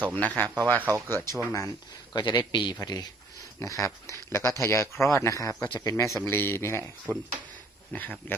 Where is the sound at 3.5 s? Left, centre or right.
Left.